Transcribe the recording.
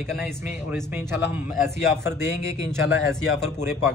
हैं इसमें, और इसमें इंशाल्लाह हम ऐसी ऑफर देंगे कि इंशाल्लाह ऐसी ऑफर पूरे।